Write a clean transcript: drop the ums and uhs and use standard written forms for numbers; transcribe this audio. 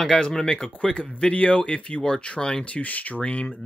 Guys, I'm going to make a quick video if you are trying to stream